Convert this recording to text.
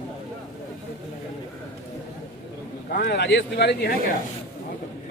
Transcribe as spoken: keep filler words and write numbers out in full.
कहाँ है राजेश तिवारी जी हैं क्या?